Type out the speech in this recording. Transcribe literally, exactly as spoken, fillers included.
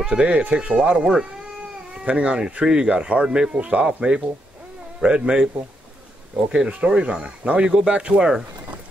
Today it takes a lot of work. Depending on your tree, you got hard maple, soft maple, red maple. Okay, the story's on it. Now you go back to our